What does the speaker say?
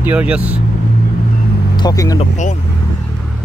You're just talking on the phone.